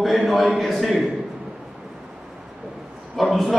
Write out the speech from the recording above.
Propanoic acid और दूसरा।